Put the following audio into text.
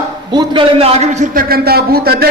ಬೂತ್ಗಳಿಂದ ಆಗಮಿಸಿರ್ತಕ್ಕಂಥ booth ಅಧ್ಯಕ್ಷ.